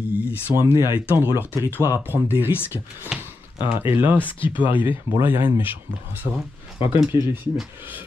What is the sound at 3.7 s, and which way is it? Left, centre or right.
Speech, right.